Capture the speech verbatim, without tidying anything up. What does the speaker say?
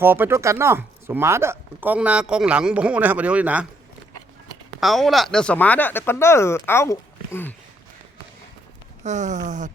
พอไปด้วยกันเนาะสมาเด้อกองหน้ากองหลังบ่ฮู้นะครับเดี๋ยวนี้นะ เอาละเดี๋ยวสมาเด้อเดี๋ยวกันเด้อเอา เอ่อ